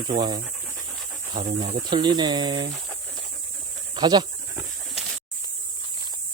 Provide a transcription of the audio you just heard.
좋아해. 다름하고 틀리네. 가자.